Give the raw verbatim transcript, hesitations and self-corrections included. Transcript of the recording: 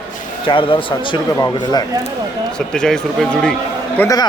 चार हजार सातशे रुपये भाव गेलेला आहे. सत्तेचाळीस रुपये जुडी. कोणतं का?